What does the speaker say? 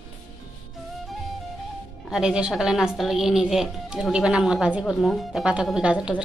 আর এই যে সকালে নাস্তা লাগিয়ে নিজে রুটি বানাবো আর ভাজি করবো, তা পাতাকপি গাজর টাজর।